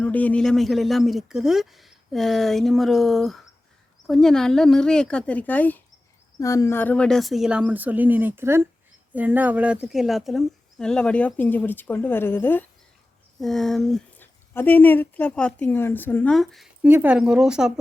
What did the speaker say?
என்னுடைய நிலைமைகள் எல்லாம் இருக்குது. இன்னும் ஒரு கொஞ்ச நாளில் நிறைய கத்தரிக்காய் நான் அறுவடை செய்யலாம்னு சொல்லி நினைக்கிறேன். ஏன்னா அவ்வளோத்துக்கு எல்லாத்திலும் நல்ல வடிவாக பிஞ்சு பிடிச்சி கொண்டு வருகுது. அதே நேரத்தில் பார்த்தீங்கன்னு சொன்னால் இங்கே பாருங்க, ரோசாப்பூ.